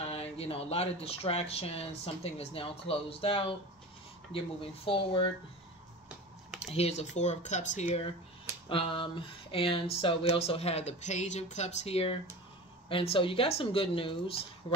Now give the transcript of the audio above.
You know, a lot of distractions. Something is now closed out. You're moving forward. Here's the Four of Cups here. And so we also have the Page of Cups here. And so you got some good news.